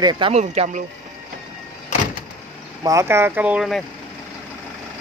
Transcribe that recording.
Đẹp 80% luôn. Mở cabo lên em.